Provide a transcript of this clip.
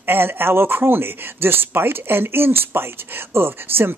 And allochrony, despite and in spite of.